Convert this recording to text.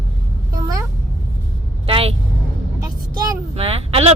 Mama. ไก่ Kasken. มาอ่ะรถ.